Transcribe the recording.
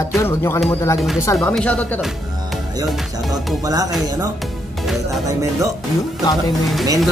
At yun, huwag niyo kalimutan lagi magdasal. Baka may shoutout ka, tol. Ayun, shoutout po pala kay ano, kay Tatay Mendo. Tatay Mendo. Mendo.